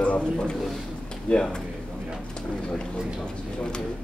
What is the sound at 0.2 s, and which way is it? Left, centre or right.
A man's voice, centre.